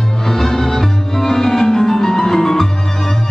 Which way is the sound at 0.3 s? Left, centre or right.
Centre.